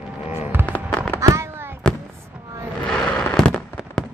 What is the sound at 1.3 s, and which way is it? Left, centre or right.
Fireworks, right.